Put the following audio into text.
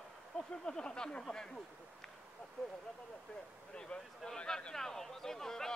Ho fermato la battuta. A terra, a terra. Ripartiamo.